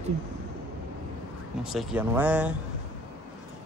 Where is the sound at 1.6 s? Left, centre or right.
Centre.